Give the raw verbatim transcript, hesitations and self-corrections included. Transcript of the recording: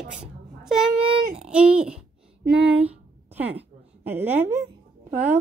Six, seven, eight, nine, ten, eleven, twelve.